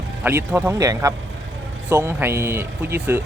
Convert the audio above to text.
ผลิตท่อทองแดงครับ ส่งให้ฟูจิสึ